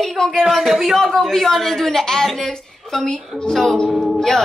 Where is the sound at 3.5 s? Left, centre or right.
Centre.